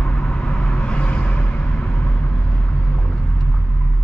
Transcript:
(no speech)